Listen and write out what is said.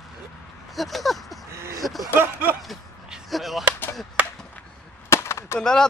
Den där.